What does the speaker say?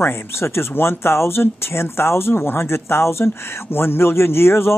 Frames, such as 1,000, 10,000, 100,000, 1 million years.